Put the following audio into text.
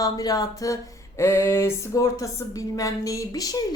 Tamiratı, sigortası bilmem neyi bir şeyle.